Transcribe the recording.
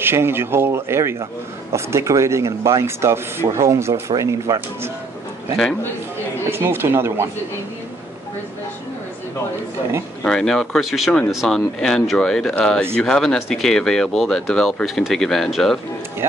Change the whole area of decorating and buying stuff for homes or for any environment. Okay. Let's move to another one. Okay. All right, now of course you're showing this on Android. You have an SDK available that developers can take advantage of. Yeah.